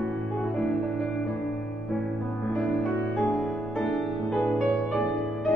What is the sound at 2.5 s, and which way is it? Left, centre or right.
Music, centre.